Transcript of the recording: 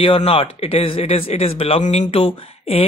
Or not, it is belonging to A.